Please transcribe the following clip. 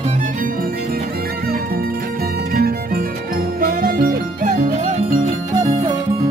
Para mí.